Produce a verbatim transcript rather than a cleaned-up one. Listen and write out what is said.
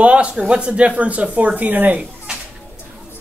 Oscar, what's the difference of fourteen and eight?